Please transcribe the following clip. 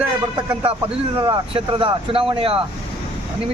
ಬರ್ತಕ್ಕಂಥ ಪದವೀಧರ ಕ್ಷೇತ್ರದ ಚುನಾವಣೆಯ ನಿಮಿತ್ತ.